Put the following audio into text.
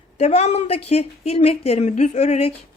Devamındaki ilmeklerimi düz örerek.